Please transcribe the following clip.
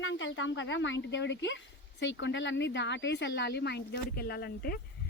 వెళ్తాం కదా మా ఇంటి దేవుడికి. సో ఈ కొండలన్నీ దాటేసి వెళ్ళాలి మా ఇంటి దేవుడికి వెళ్ళాలంటే.